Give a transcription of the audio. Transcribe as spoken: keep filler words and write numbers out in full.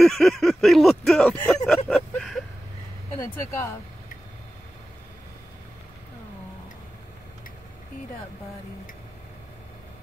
They looked up. And then took off. Oh, eat up, buddy.